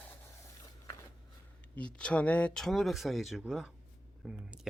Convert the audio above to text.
2000에 1500 사이즈고요.